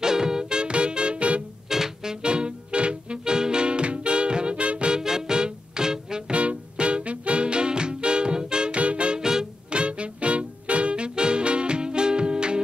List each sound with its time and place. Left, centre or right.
0.0 s music: centre; by 1.4 s right
1.7 s music: centre
2.2 s music: right
4.9 s music: right
6.3 s music: right
8.7 s music: right
9.2 s music: right
9.7 s music: right